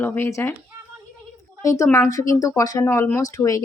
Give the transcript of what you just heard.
হয়ে যায়। এই তো মাংস কিন্তু কষানো অলমোস্ট হয়ে।